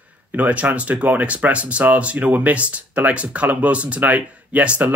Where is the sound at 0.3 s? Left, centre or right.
Right.